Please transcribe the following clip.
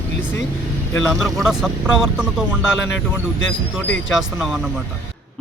పిలిచి వీళ్ళందరూ కూడా సత్ప్రవర్తనతో ఉండాలనేటువంటి ఉద్దేశంతో చేస్తున్నాం అన్నమాట.